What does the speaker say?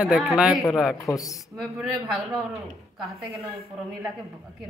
देखला पूरा खुश। मैं पूरे भागलो और कहते गेलो प्रमीला के।